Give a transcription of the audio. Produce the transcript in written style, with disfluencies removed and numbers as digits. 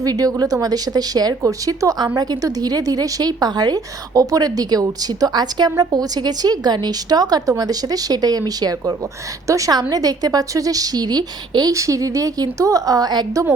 ভিডিওগুলো তোমাদের সাথে শেয়ার করছি। তো আমরা কিন্তু ধীরে ধীরে সেই পাহাড়ের ওপরের দিকে উঠছি। তো আজকে আমরা পৌঁছে গেছি গণেশ টক, আর তোমাদের সাথে সেটাই আমি শেয়ার করব। তো সামনে দেখতে পাচ্ছ যে সিঁড়ি, এই সিঁড়ি দিয়ে কিন্তু একদম।